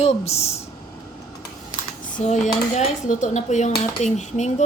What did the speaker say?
Cubes. So, yan guys, luto na po yung ating mango.